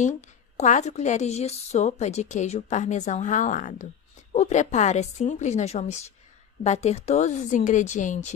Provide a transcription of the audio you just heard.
4 colheres de sopa de queijo parmesão ralado. O preparo é simples, nós vamos bater todos os ingredientes.